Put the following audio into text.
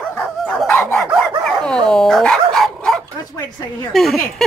Oh. Let's wait a second here. Okay.